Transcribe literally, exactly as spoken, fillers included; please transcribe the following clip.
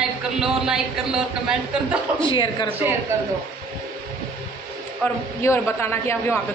कर लो, लाइक कर लो और कमेंट कर दो, शेयर कर दो, शेयर कर दो। और ये और बताना कि आपके वहाँ पे।